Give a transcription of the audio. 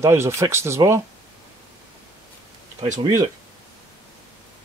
Those are fixed as well. Let's play some music.